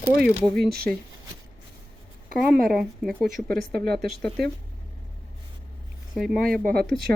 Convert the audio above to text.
Бо в іншій камера, не хочу переставляти штатив, займає багато часу.